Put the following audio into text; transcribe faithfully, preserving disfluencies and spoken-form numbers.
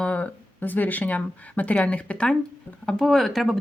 З вирішенням матеріальних питань, або треба.